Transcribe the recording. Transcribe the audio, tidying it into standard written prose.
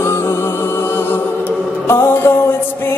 Although it's been.